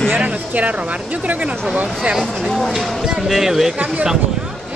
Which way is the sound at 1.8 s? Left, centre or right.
Right.